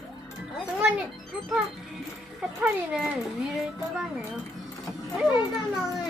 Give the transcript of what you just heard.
승관이 해파리는 위를 떠다녀요. 해파리는.